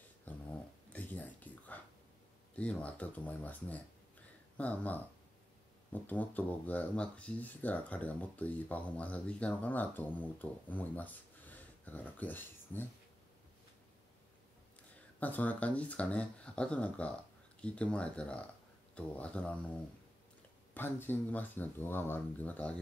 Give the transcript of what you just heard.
できないというか、っていうのはあったと思いますね。まあまあ、もっともっと僕がうまく指示してたら、彼はもっといいパフォーマンスができたのかなと思うと思います。だから悔しいですね。まあそんな感じですかね。あとなんか聞いてもらえたらと、あとパンチングマシンの動画もあるんで、また上げ